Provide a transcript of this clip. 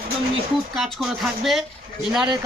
একদম নিখুঁত কাজ করা থাকবে ইনারের।